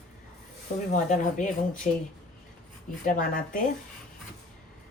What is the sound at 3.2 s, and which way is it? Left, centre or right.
Speech, left.